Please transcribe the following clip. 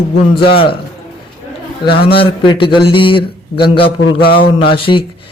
गुंजाळ, राहणार पेठगल्ली, गंगापूर गाव, नाशिक.